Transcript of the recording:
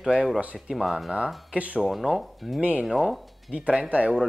Euro a settimana, che sono meno di 30 euro al